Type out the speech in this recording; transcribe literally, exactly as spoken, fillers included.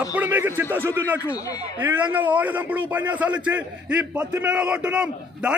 అప్పుడు మీకు చిత్తశుద్ధి ఉన్నట్లు. ఈ విధంగా ఓగదంపుడు ఉపన్యాసాలు ఇచ్చి ఈ పత్తి మేమే కొంటున్నాం. దాని.